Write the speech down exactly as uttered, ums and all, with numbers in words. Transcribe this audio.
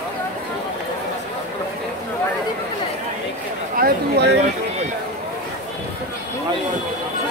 आए तू आए।